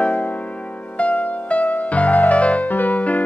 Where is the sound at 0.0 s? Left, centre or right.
Left.